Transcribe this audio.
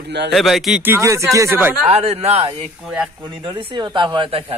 এই ভাই, কি কি কি হয়েছে, কি হয়েছে ভাই? আরে না, এক কোনি ধরেছি ও তারপরে তাই।